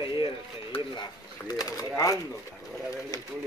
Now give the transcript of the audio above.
Seguirla cobijando. Ahora.